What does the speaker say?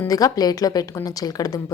ముందుగా ప్లేట్లో పెట్టుకున్న చిలకడ దుంప.